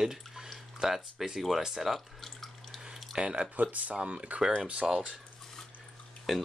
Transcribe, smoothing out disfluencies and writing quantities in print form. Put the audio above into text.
That's basically what I set up. And I put some aquarium salt in.